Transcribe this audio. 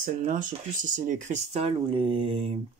Celle-là, je sais plus si c'est les cristals ou les...